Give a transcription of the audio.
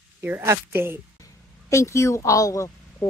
Your update. Thank you all.